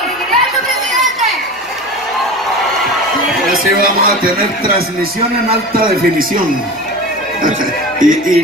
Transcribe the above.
Ahora sí vamos a tener transmisión en alta definición. Y